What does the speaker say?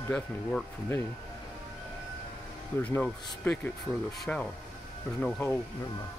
Definitely work for me. There's no spigot for the shower. There's no hole. Never mind.